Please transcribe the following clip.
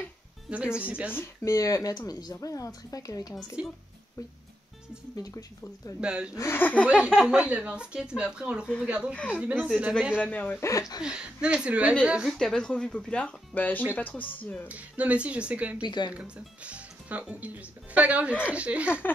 Non, mais j'ai perdu. Mais attends, mais il vient pas, il y a un tripack avec un skateboard? Oui. Si, si. Mais du coup, tu pensais pas à lui. Bah, non, pour moi, il avait un skate, mais après, en le re-regardant, je me suis dit, mais non, c'est la mer. De la mer, ouais. Non, mais c'est le hasard. Oui, mais vu que t'as pas trop vu Popular, bah je savais pas trop si. Non, mais si, je sais quand même qu'il Oui, quand même. Comme ça. Enfin, ou il, je sais pas. Pas grave, j'ai triché.